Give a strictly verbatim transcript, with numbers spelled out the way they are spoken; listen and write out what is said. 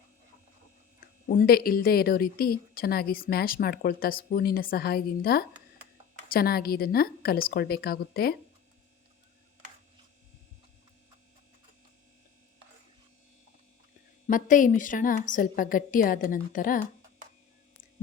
ಉಂಡೆ ಇಲ್ಲದೆ ಇರೋ ರೀತಿ ಚೆನ್ನಾಗಿ ಸ್ಮ್ಯಾಶ್ ಮಾಡ್ಕೊಳ್ತಾ ಸ್ಪೂನಿನ ಸಹಾಯದಿಂದ ಚೆನ್ನಾಗಿ ಇದನ್ನು ಕಲಿಸ್ಕೊಳ್ಬೇಕಾಗುತ್ತೆ. ಮತ್ತೆ ಈ ಮಿಶ್ರಣ ಸ್ವಲ್ಪ ಗಟ್ಟಿಯಾದ ನಂತರ.